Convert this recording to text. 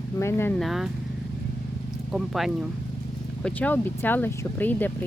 Мене на компанію. Хоча обіцяла, що прийде.